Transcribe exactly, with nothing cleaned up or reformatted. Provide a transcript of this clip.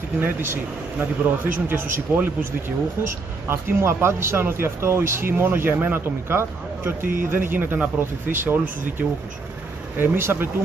Την αίτηση να την προωθήσουν και στους υπόλοιπους δικαιούχους. Αυτοί μου απάντησαν ότι αυτό ισχύει μόνο για εμένα ατομικά και ότι δεν γίνεται να προωθηθεί σε όλους τους δικαιούχους. Εμείς απαιτούμε